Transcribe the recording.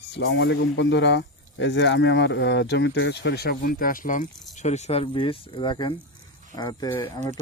আসসালামু আলাইকুম বন্ধুরা, এই যে আমি আমার জমিতে সরিষা বুনতে আসলাম। সরিষার বীজ দেখেন, তে আমি একটু।